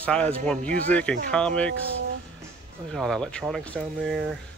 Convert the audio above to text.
Size more music and comics. Look at all the electronics down there.